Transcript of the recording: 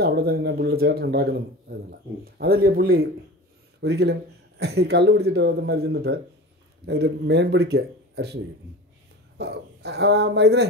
അവിടെ തന്നെ പുള്ളിയുടെ ചേട്ടൻ ഉണ്ടാക്കുന്നു എന്നുള്ള അതല്ലേ. പുള്ളി ഒരിക്കലും ഈ കള്ള് പിടിച്ചിട്ട് ഓരോരുത്തന്മാർ ചെന്നിട്ട് ഒരു മേൻപിടിക്ക് അരിശിക്കും ഇതിനെ.